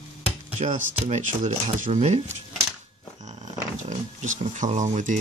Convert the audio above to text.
Just to make sure that it has removed. And I'm just going to come along with the